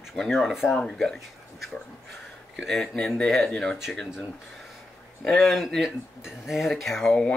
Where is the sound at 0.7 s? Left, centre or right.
Centre.